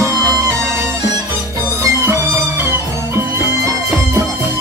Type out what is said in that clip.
(no speech)